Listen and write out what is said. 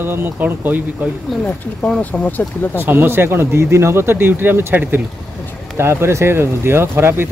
ମୁଁ କ'ଣ କହିବି କହିଲି? ମାନେ ଆକ୍ଚୁଆଲି କ'ଣ ସମସ୍ୟା ଥିଲା? ସମସ୍ୟା କ'ଣ, 2 ଦିନ ହେବ ତ ଡ୍ୟୁଟିରେ ଆମେ ଛାଡ଼ିଥିଲୁ। ତାପରେ ସେ ଦେହ ଖରାପ।